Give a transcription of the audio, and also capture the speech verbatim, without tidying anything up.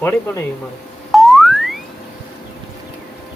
ઘોડી બનાવી મારે.